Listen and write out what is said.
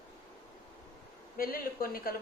వెల్లుల్లి కొన్ని.